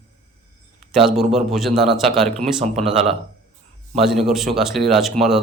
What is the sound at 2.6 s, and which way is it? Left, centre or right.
Speech, right.